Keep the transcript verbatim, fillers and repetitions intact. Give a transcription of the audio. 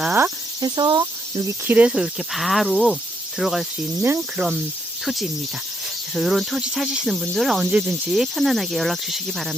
해서 여기 길에서 이렇게 바로 들어갈 수 있는 그런 토지입니다. 그래서 이런 토지 찾으시는 분들 언제든지 편안하게 연락 주시기 바랍니다.